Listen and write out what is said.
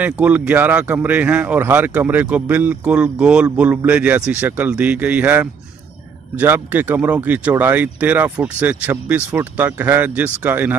कुल 11 कमरे हैं और हर कमरे को बिल्कुल गोल बुलबुले जैसी शक्ल दी गई है, जबकि कमरों की चौड़ाई 13 फुट से 26 फुट तक है, जिसका।